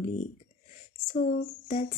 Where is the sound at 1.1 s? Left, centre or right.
Left.